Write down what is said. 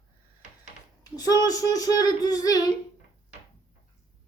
Sonra şunu şöyle düzleyin.